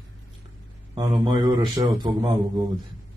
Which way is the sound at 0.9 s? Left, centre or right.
Centre.